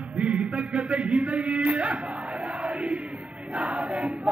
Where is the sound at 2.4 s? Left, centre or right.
Right.